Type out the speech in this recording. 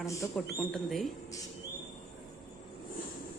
కొట్టుకుంటుంది.